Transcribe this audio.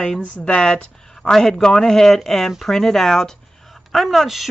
That I had gone ahead and printed out. I'm not sure.